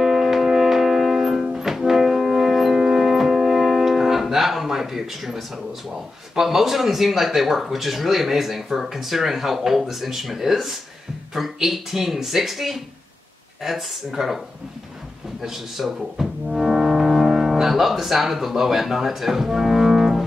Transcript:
That one might be extremely subtle as well. But most of them seem like they work, which is really amazing for considering how old this instrument is. From 1860? That's incredible. It's just so cool. And I love the sound of the low end on it too.